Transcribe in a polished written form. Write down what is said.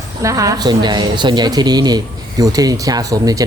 นะคะ ส่วนใหญ่ที่นี้นี่อยู่ที่อาสมนี่จะ